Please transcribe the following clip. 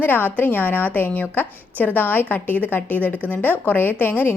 രാത്രി ഞാൻ ആ തേങ്ങയൊക്കെ ചെറുതായി കട്ട് ചെയ്ത് എടുക്കുന്നുണ്ട്. കുറേ തേങ്ങ.